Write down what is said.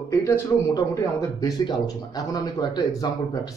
এইটা ছিল মোটামুটি আমাদের বেসিক আলোচনা। এখন আমি কয়েকটা এক্সাম্পল প্র্যাকটিস।